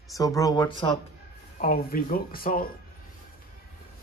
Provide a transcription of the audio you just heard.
So bro, what's up? Oh, we go. So.